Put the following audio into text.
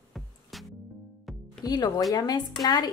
Y lo voy a mezclar.